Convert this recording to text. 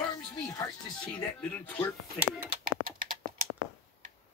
Warms me heart to see that little twerp fail.